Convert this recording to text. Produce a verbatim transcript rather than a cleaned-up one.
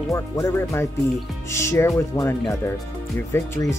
Work, whatever it might be, share with one another your victories.